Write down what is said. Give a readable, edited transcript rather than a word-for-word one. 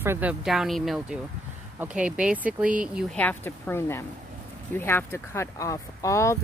For the downy mildew. Okay, basically you have to prune them. You have to cut off all